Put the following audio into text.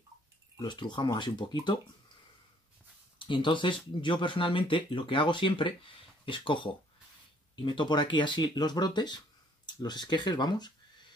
Lo estrujamos así un poquito. Y entonces yo personalmente lo que hago siempre es cojo y meto por aquí así los brotes, los esquejes, vamos.